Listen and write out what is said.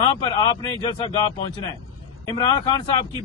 पर आपने जलसा गाह पहुंचना है। इमरान खान साहब की।